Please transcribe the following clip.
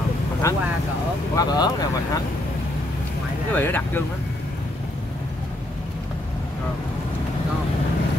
Hoành thánh. Qua cà ớt. Qua cà ớt nè, hoành thánh. Cái vị nó đặc trưng á. Ngon.